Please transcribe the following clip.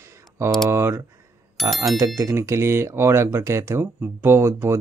और अंत तक देखने के लिए और एक बार कहते हो बहुत बहुत।